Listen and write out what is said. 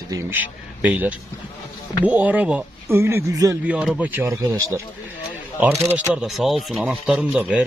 Demiş beyler. Bu araba öyle güzel bir araba ki arkadaşlar. Arkadaşlar da sağ olsun anahtarını da ver.